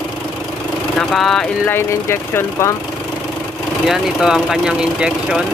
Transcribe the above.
Naka inline injection pump. Yan, ito ang kanyang injection.